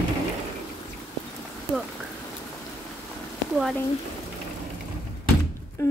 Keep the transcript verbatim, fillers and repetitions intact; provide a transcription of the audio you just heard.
Look. Lighting.